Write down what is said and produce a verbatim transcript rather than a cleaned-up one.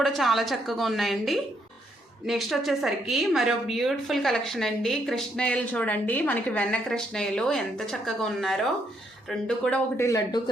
కూడా చాలా చక్కగా ఉన్నాయండి. నెక్స్ట్ వచ్చేసరికి మరో బ్యూటిఫుల్ కలెక్షన్ అండి. కృష్ణయ్యలు చూడండి, మనకి వెన్న కృష్ణయ్యలు ఎంత చక్కగా ఉన్నారో. రెండు కూడా ఒకటి లడ్డు.